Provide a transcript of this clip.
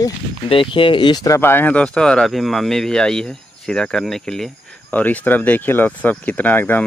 देखिए इस तरफ आए हैं दोस्तों, और अभी मम्मी भी आई है सीधा करने के लिए। और इस तरफ देखिए लत सब कितना एकदम।